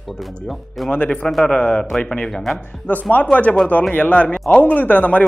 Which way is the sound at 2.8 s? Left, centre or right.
Left.